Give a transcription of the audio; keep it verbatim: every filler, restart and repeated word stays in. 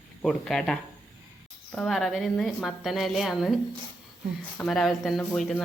കൊടുക്കാം കേട്ടോ. അപ്പോൾ വറവിനിന്ന് മത്തനിലയാണ്. അമ്മ രാവിലെ തന്നെ പോയിട്ട്.